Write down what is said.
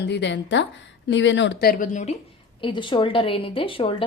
ಬಂದಿದೆ ಅಂತ ನೀವೇ ನೋಡ್ತಾ ಇರ್ಬೋದು. ನೋಡಿ, ಇದು ಶೋಲ್ಡರ್ ಏನಿದೆ, ಶೋಲ್ಡರ್.